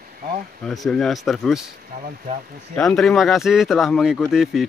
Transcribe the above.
Oh, Hasilnya terbus. Calon jacuzzi. Dan terima kasih telah mengikuti video.